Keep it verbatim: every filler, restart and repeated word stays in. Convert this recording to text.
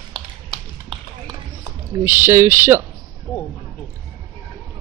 よっしゃよっしゃ。